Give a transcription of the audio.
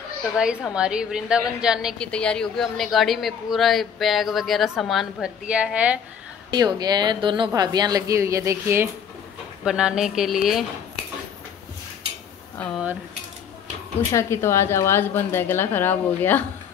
तो गाइस हमारी वृंदावन जाने की तैयारी हो गई, हमने गाड़ी में पूरा बैग वगैरह सामान भर दिया है, ये हो गया है। दोनों भाभियाँ लगी हुई है देखिए बनाने के लिए। और उषा की तो आज आवाज़ बंद है, गला ख़राब हो गया।